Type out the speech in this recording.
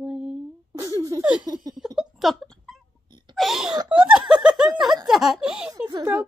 Hold on. Hold on. Not that. It's broken.